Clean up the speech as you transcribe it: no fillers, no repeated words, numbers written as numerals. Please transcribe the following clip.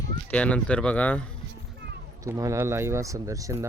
त्यानंतर बघा, तुम्हाला लाईव्ह असं दर्शन.